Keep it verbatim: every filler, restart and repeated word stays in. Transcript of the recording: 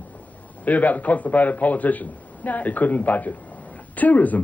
Hear about the constipated politician? No. He couldn't budget. Tourism.